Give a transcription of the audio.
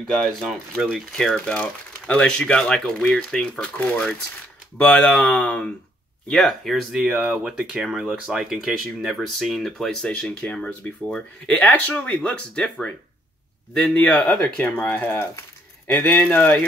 You guys don't really care about unless you got like a weird thing for cords. But yeah, here's the what the camera looks like in case you've never seen the PlayStation cameras before. It actually looks different than the other camera I have. And then